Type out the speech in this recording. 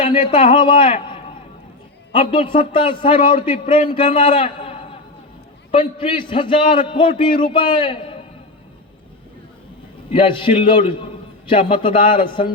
नेता हवाय, अब्दुल सत्तार साहेबावरती प्रेम करणार आहे. 25,000 कोटी रुपये या सिल्लोडच्या मतदार संघ.